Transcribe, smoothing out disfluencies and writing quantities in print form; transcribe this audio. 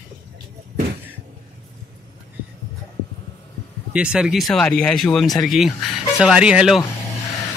ये सर की सवारी है, शुभम सर की सवारी। हेलो।